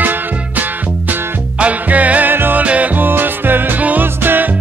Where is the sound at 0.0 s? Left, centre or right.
Right.